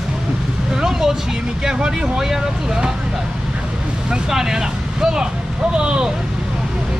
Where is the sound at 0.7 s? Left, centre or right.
Centre.